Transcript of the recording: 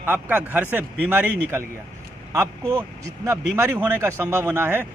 आपका घर से बीमारी निकल गया। आपको जितना बीमारी होने का संभावना है।